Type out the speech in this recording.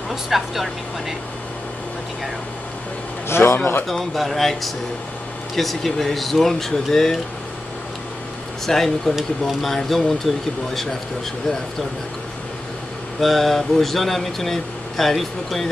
درست رفتار می‌کنه با دیگران. بعضی وقتا هم برعکسه، کسی که بهش ظلم شده سعی می‌کنه که با مردم اونطوری که باهاش رفتار شده رفتار نکنه و وجدان هم می‌تونید تعریف بکنید.